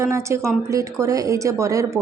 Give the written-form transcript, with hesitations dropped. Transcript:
নাচি কমপ্লিট করে এই যে বরের।